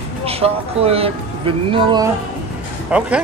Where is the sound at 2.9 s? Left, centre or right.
Centre.